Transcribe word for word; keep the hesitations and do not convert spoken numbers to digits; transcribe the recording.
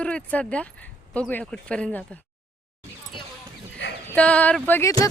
सुरू आहेत सध्या, बघूया कुठपर्यंत जातं. तर बघितलं.